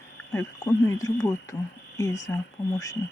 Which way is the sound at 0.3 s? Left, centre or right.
Centre.